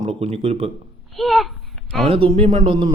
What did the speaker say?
നമ്മുടെ കുഞ്ഞിക്കുരുപ്പ്. അവന് തുമ്പിയും വേണ്ട ഒന്നും.